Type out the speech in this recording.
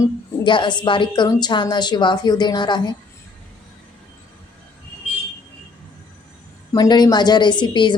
Gas बारीक करून छान अशी वाफ येऊ देणार आहे. मंडळी, माझ्या रेसिपीज.